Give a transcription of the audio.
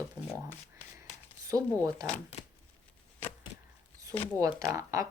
Допомога. Субота. Субота.